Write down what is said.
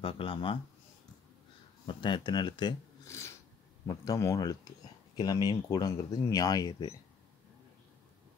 பார்க்கலாமா? மொத்தம் எத்தனை எழுத்து? மொத்தம் 3 எழுத்து. கிழமையும் கூடங்கிறது ஞாயிறு.